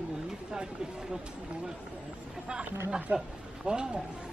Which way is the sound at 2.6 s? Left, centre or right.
Right.